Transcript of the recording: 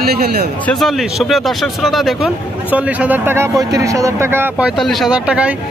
46। সুপ্রিয় দর্শক শ্রোতা দেখুন, 40,000 টাকা, 35,000 টাকা, 45,000 টাকায়।